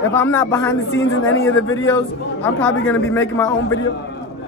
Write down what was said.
If I'm not behind the scenes in any of the videos, I'm probably gonna be making my own video.